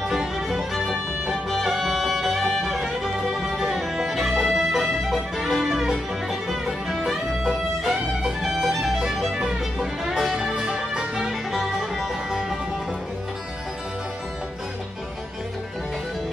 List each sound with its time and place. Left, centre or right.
0.1 s music: centre
10.3 s music: centre